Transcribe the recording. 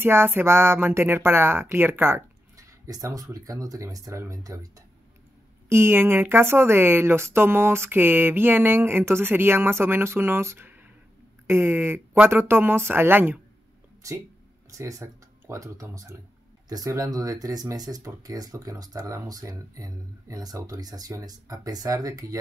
Se va a mantener para ClearCard? Estamos publicando trimestralmente ahorita. Y en el caso de los tomos que vienen, entonces serían más o menos unos 4 tomos al año. Sí, sí, exacto. 4 tomos al año. Te estoy hablando de 3 meses porque es lo que nos tardamos en las autorizaciones, a pesar de que ya